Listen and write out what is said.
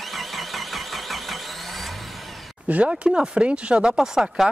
Já aqui na frente já dá para sacar